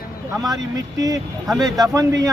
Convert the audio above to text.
हमारी मिट्टी हमें दफन भी।